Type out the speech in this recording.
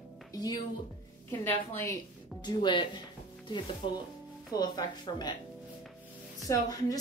You can definitely do it to get the full effect from it. So I'm just